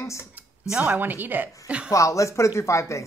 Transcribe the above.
No, I want to eat it. Well, let's put it through 5 things.